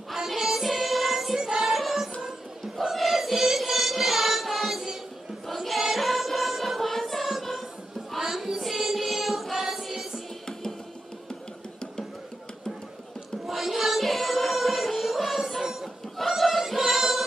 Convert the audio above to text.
Ametia tarafa, umezitendea kazi. Hongera Baba Mwasama, 50 ukasisi. Wanyonge wewe ni waza, wagonjwa.